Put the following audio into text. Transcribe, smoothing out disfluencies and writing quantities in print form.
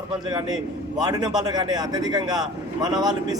సర్పంచ్లు కానీ, వార్డు మెంబర్లు కానీ అత్యధికంగా మన వాళ్ళు.